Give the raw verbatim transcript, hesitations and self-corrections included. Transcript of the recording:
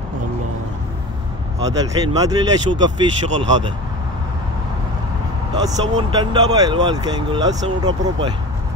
والله هذا الحين ما أدري ليش وقف فيه الشغل هذا. لا تسوون دندره، الوالد كان يقول لا تسوون ربربه.